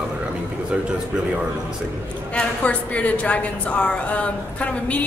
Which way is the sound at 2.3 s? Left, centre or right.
Centre.